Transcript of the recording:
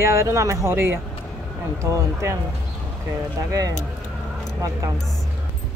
Haber una mejoría en todo, ¿entiendes? Porque de verdad que no alcanza.